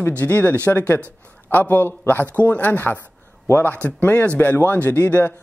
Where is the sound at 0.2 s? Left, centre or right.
Left.